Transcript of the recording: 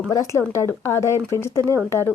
కుంభరాశిలో ఉంటాడు. ఆదాయాన్ని పెంచుతూనే ఉంటాడు.